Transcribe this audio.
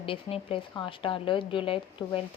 Disney plus హాట్స్టార్లో July 12.